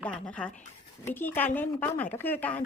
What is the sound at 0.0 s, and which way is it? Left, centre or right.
Speech, centre.